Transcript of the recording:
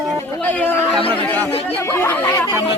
Camera ಬೇಕಾ? Camera.